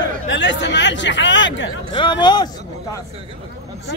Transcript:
ده لسه ما قالش حاجة. يا بص.